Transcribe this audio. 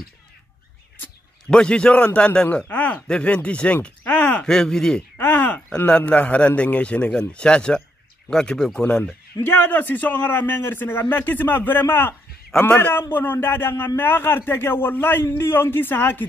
Bo Sissoko ntandanga. Le 25 février. An na la harande nge Sénégal. Sasa. Nga kebe konanda. Nge do Sissoko ngara me ngari Sénégal. Mais kisima vraiment. Amma ngara mbono ndada nga mais a xarte ke wallahi ndi yonki saha.